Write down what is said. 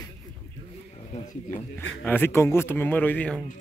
Así con gusto me muero hoy día.